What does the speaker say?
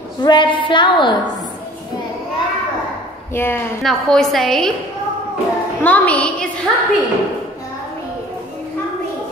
Red flowers. Yeah. Now Khôi say, Mommy is happy.